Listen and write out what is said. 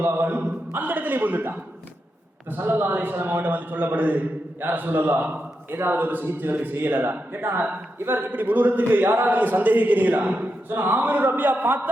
அந்த இடத்துல விழுந்துட்டான். இப்ப ஸல்லல்லாஹு அலைஹி வஸல்லம் அவர்கிட்ட வந்து சொல்லப்படுது, யார சொல்லலாம், ஏதாவது ஒரு சிகிச்சை செய்யலதா கேட்டாங்க. இவர் இப்படி விழுறதுக்கு யாராவது நீங்க சந்தேகிக்கிறீங்களா? சொன்னா ஆமிர் ரபியா பார்த்தா.